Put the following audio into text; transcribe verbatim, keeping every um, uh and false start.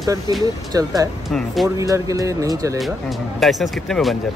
के लिए चलता है, फोर व्हीलर के लिए नहीं चलेगा। लाइसेंस कितने में बन जाता है?